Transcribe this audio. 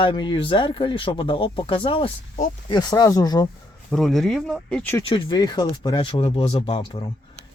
Її в зеркалі, щоб вона оп, показалась, оп, і сразу ж руль рівно, і чуть-чуть виїхали вперед, щоб вона була за бампером.